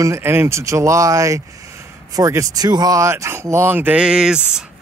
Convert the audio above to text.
And into July before it gets too hot, long days.